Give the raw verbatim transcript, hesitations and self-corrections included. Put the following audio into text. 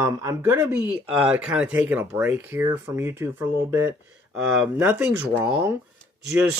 Um, I'm gonna be uh, kind of taking a break here from YouTube for a little bit. Um, nothing's wrong. Just